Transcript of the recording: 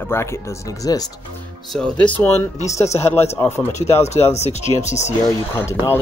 A bracket doesn't exist. So this one, these sets of headlights are from a 2000-2006 GMC Sierra Yukon Denali.